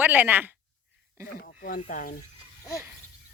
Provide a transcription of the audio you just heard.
บิดเลยนะ ออกก่อนตายนะ.